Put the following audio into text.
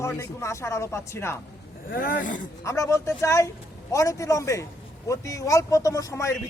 ধরনের কোনো আশার আলো পাচ্ছি না। আমরা বলতে চাই, অনতিবিলম্বে অতি অল্পতম সময়ের।